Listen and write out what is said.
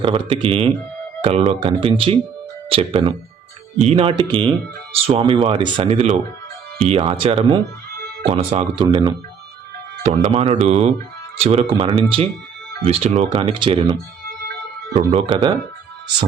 చక్రవర్తికి కలలో కనిపించి చెప్పెను. ఈనాటికి స్వామివారి సన్నిధిలో ఈ ఆచారము కొనసాగుతుండెను. తొండమానుడు చివరకు మరణించి విష్ణులోకానికి చేరెను. రెండో కథ.